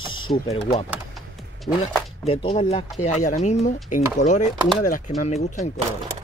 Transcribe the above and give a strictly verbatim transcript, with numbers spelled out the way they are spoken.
Súper guapa. Una de todas las que hay ahora mismo en colores, una de las que más me gusta en colores.